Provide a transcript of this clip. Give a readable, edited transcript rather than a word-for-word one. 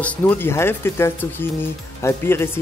Nur die Hälfte der Zucchini, halbiere sie.